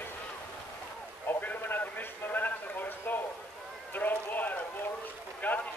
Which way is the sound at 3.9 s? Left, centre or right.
Left.